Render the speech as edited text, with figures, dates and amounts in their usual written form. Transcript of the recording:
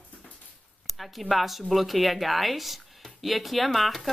Aqui embaixo bloqueia gás. E aqui a marca.